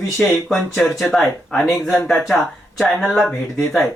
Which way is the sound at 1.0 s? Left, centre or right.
Centre.